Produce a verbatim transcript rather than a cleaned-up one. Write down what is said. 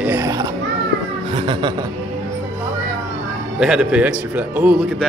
Yeah. They had to pay extra for that. Oh, look at that.